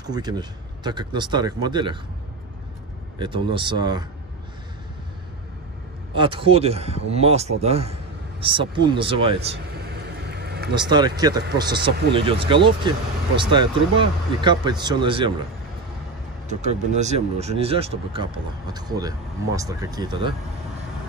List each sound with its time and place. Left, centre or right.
0.0 s speech: centre
3.2 s speech: centre
6.1 s speech: centre
9.8 s vehicle: right
10.7 s speech: centre
16.4 s speech: right